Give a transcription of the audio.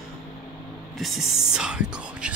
This is so gorgeous.